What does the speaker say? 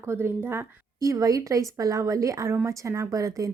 ಹಾಕೋದ್ರಿಂದ ಈ white rice ಪಲಾವಲ್ಲಿ aroma ಚೆನ್ನಾಗಿ ಬರುತ್ತೆ.